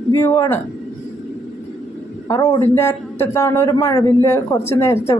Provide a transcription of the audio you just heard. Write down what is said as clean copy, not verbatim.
View ആണ്. ആ റോഡിന്റെ അറ്റത്താണ് ഒരു മഴവില്ല് കുറച്ച് നേരത്തെ.